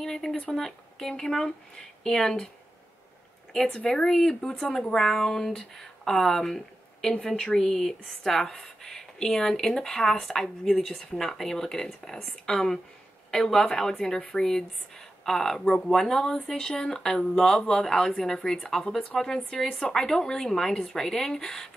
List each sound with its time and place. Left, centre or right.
0.0 s speech: centre
3.5 s speech: centre